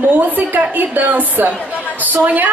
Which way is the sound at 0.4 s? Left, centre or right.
Right.